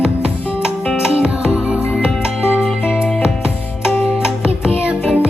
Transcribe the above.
ที่นอน เงียบๆวัน